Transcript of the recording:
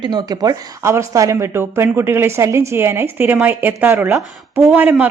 നോക്കിയപ്പോൾ അവർ സ്ഥലം വിട്ടു. പെൺകുട്ടികളെ ശല്യം ചെയ്യാനായി സ്ഥിരമായി എത്താറുള്ള പൂവാലന്മാർ.